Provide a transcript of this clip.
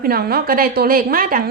พี่น้องเนาะ ก็ได้ตัวเลขมาดัง